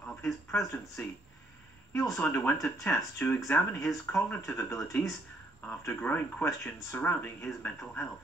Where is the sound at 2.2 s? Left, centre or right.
Centre.